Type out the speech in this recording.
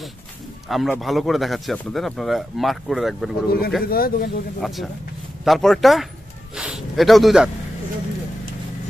আমরা ভালো করে দেখাচ্ছি আপনাদের, আপনারা মার্ক করে রাখবেন গরুগুলোকে। আচ্ছা, তারপরটা এটাও দুই দাঁত।